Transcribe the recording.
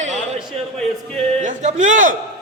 1200 रुपये SK. SW.